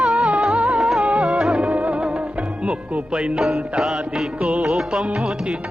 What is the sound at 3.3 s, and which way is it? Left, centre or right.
Music, centre.